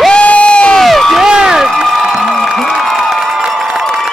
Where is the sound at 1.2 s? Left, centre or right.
Centre.